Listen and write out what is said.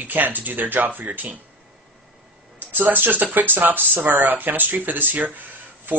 You can to do their job for your team. So that's just a quick synopsis of our chemistry for this year.